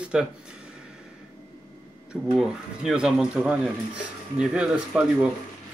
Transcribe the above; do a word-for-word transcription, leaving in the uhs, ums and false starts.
Tu było w dniu zamontowania, więc niewiele spaliło.